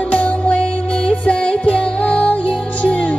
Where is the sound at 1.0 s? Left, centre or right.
Left.